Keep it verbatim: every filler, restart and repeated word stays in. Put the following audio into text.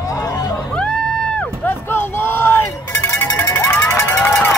Let's go, Lloyd!